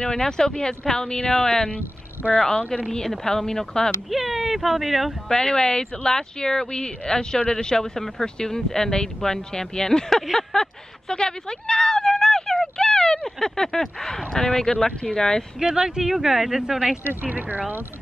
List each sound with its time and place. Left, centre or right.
0.1 s speech: left
2.3 s speech: left
3.4 s speech: left
4.1 s speech: centre
5.3 s speech: left
12.0 s speech: centre
15.6 s speech: right
16.1 s speech: centre
17.2 s speech: right